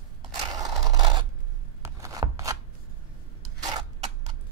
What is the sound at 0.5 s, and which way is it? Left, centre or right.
Scrape, centre.